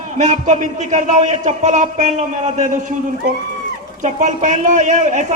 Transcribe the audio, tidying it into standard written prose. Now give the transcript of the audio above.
मैं आपको विनती करता हूँ, ये चप्पल आप पहन लो, मेरा दे दो शूज उनको, चप्पल पहन लो। ये ऐसा।